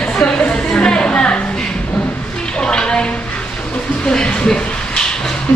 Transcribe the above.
ないない。結構はない。